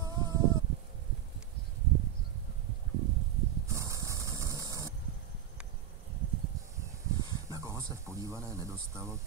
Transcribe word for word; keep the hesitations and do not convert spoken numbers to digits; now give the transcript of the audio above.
Na koho se v podívané nedostalo,